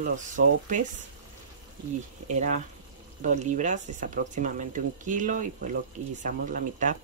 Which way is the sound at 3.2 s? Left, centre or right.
Right.